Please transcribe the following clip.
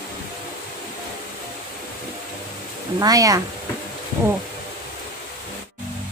Amaya. Oh.